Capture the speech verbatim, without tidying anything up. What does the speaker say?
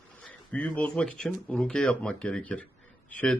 Büyüyü bozmak için rukiye yapmak gerekir. Şeytan.